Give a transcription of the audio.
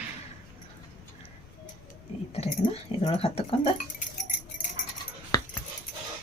ಈ ಥರ ಇದನ್ನು ಇದ್ರೊಳಗೆ ಹತ್ತಕ್ಕೊಂದು.